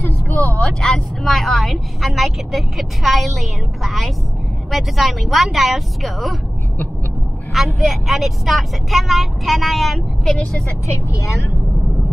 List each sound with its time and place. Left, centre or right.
0.0 s vehicle: left
0.7 s a woman's voice: centre
7.5 s speech: centre
11.1 s a woman's voice: left